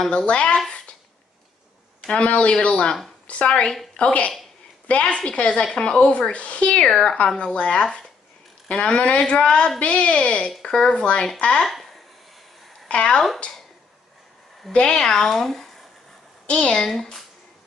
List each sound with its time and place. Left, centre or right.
0.3 s speech: left
2.0 s a woman's voice: left
6.9 s speech: centre
7.2 s speech: left
11.6 s a sound: centre
12.8 s speech: left
14.7 s speech: centre
16.4 s a woman's voice: left
16.7 s speech: centre